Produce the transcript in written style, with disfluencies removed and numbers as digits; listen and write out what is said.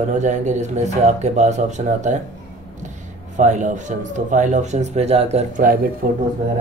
हो जाएंगे, जिसमें से आपके पास ऑप्शन आता है फाइल ऑप्शंस। तो फाइल ऑप्शंस पे जाकर प्राइवेट फ़ोटोज़ वगैरह।